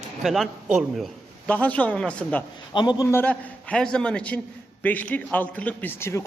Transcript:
Falan olmuyor. Daha sonrasında ama bunlara her zaman için beşlik altılık biz çivi.